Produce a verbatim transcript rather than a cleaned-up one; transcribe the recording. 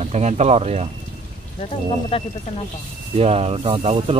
Dengan telur ya. Nggak tahu kamu tadi pesan apa? Ya, lontong tahu telur.